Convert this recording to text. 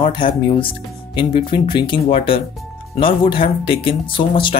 Not have mused in between drinking water, nor would have taken so much time.